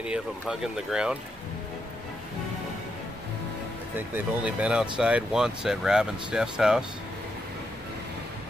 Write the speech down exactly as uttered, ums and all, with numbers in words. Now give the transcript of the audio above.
Any of them hugging the ground. I think they've only been outside once at Rob and Steph's house.